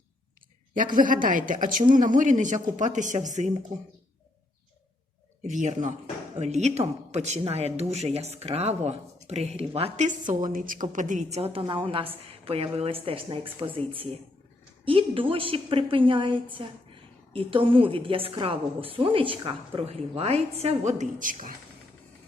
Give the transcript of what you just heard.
Як ви гадаєте, а чому на морі не можна купатися взимку? Вірно, літом починає дуже яскраво пригрівати сонечко. Подивіться, от вона у нас появилась теж на експозиції. І дощик припиняється. І тому від яскравого сонечка прогрівається водичка.